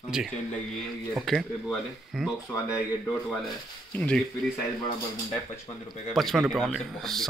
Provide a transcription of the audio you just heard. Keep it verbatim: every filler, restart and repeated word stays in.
जी। Chain लगी है ये। ओके। रिब वाले बॉक्स वाला है, ये डॉट वाला है जी। ये फ्री साइज बड़ा बरमुंडा है, पचपन रुपए का। पचपन रुपये ओनली।